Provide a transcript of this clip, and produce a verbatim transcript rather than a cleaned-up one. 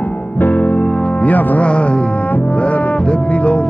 Mi avrai verde milonga.